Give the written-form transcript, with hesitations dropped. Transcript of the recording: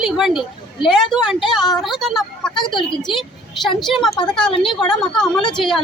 ఇవ్వండి, లేదు అంటే ఆ అర్హతను పక్కకు తొలగించి సంక్షేమ పథకాలన్నీ కూడా మాకు అమలు చేయాలి.